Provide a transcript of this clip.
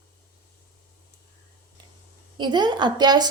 ഇത് അത്യാവശ്യം.